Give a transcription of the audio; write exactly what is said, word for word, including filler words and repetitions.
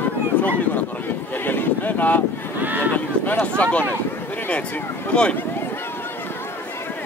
Πιο γρήγορα τώρα λίγο. Χέρια λυγισμένα, χέρια λυγισμένα στους αγκώνες. Δεν είναι έτσι. Εδώ είναι.